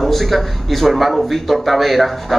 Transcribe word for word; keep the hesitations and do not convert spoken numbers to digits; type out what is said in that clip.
Música, y su hermano Víctor Tavera.